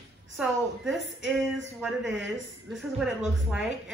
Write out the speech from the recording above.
So this is what it is. This is what it looks like.